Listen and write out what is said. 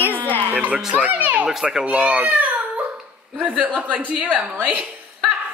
Is that? It looks like a log. What does it look like to you, Emily?